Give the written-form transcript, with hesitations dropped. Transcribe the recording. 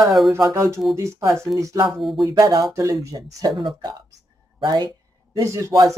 If I go toward this person, this love will be better. Delusion. Seven of Cups, right? This is why.